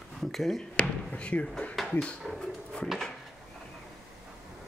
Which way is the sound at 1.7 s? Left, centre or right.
Centre.